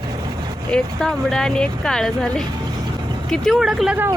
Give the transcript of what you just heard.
एक तांबडं आणि एक काळं झाले. किती उडकलं का?